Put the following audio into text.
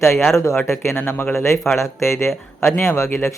ಯಾರದೋ ಆಟಕ್ಕೆ ನನ್ನ ಮಗಳ ಲೈಫ್ ಹಾಳಾಗ್ತಾ ಇದೆ. ಅನ್ಯಾಯವಾಗಿ ಲಕ್ಷ.